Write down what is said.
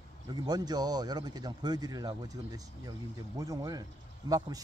여기 먼저 여러분께 좀 보여드리려고 지금 이제 여기 이제 모종을 이만큼.